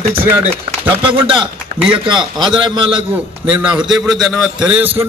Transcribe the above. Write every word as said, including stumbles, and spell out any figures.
కాబట్టి తప్పకుండా మీ యొక్క ఆదరాభిమానులకు నేను నా హృదయపూర్వక ధన్యవాదాలు తెలియజేసుకుంటూ.